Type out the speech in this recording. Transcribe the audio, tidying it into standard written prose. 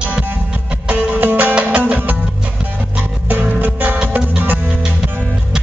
(no speech)